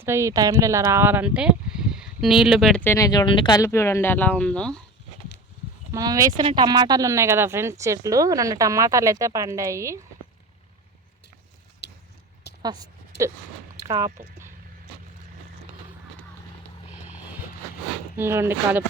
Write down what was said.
ఈ టైంలో ఇలా రావాలంటే నీళ్లు పెడితేనే. చూడండి కలుపు చూడండి ఎలా ఉందో. మనం వేసిన టమాటాలు ఉన్నాయి కదా ఫ్రెండ్స్ చెట్లు, 2 టమాటాలు అయితే పండాయి. ఫస్ట్ కాపు ఇంకోండి కలుపు.